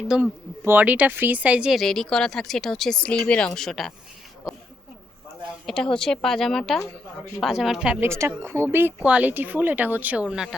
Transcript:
একদম বডিটা ফ্রি সাইজে রেডি করা থাকছে। এটা হচ্ছে স্লিভের অংশটা, এটা হচ্ছে পাজামাটা, পাজামার ফ্যাব্রিক্সটা খুবই কোয়ালিটিফুল। এটা হচ্ছে ওড়নাটা।